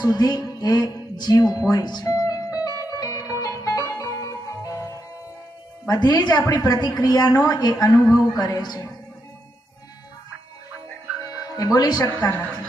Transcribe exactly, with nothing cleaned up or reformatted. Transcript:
સુધી એ જીવ હોય છે. બધી જ આપણી પ્રતિક્રિયાનો એ અનુભવ કરે છે. એ બોલી શકતા નથી.